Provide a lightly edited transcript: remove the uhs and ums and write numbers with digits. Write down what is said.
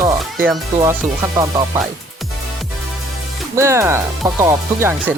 ก็เตรียมตัวสู่ขั้นตอนต่อไป เมื่อประกอบทุกอย่างเสร็จ